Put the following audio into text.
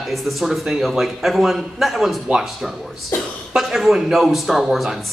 It's the sort of thing of like everyone, not everyone's watched Star Wars, but everyone knows Star Wars on